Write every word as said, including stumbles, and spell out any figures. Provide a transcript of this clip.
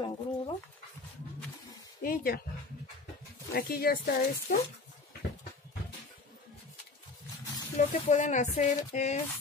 Engrudo. Y ya. Aquí ya está esto. Lo que pueden hacer es